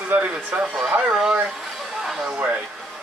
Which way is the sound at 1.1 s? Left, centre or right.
Centre.